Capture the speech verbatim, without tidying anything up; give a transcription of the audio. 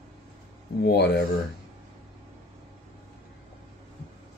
Whatever.